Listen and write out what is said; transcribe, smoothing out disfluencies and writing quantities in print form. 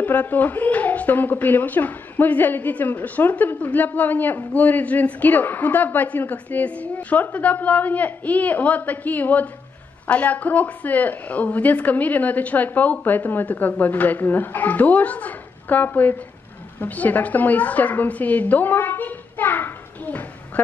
Про то, что мы купили. В общем, мы взяли детям шорты для плавания в Glory Jeans. Кирилл, куда в ботинках слезть? Шорты для плавания и вот такие вот а-ля кроксы в детском мире, но это Человек-паук, поэтому это как бы обязательно. Дождь капает. Вообще, так что мы сейчас будем сидеть дома.